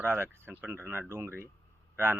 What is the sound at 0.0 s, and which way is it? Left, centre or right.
A man's voice, right.